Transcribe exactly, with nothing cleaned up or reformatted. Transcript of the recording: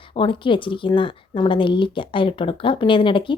ഉണക്കി വെച്ചിരിക്കുന്ന നമ്മുടെ നെല്ലിക്ക അതിലിട്ട് കൊടുക്കുക. പിന്നെ ഇതിനിടയ്ക്ക്.